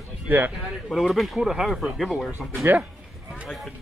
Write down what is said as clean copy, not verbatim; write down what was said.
Yeah. But it would have been cool to have it for a giveaway or something. Yeah.